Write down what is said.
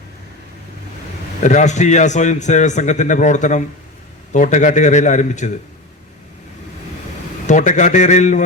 രാഷ്ട്രീയ സ്വയം സേവക സംഘത്തിന്റെ പ്രവർത്തനം തോട്ടക്കാട്ടുകരയിൽ ആരംഭിച്ചത്. തോട്ടക്കാട്ടുകരയിൽ.